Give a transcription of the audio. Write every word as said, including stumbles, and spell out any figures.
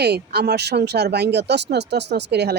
আমার সংসার ভাঙ্গা তছনছ তছনছ করে হেলাই।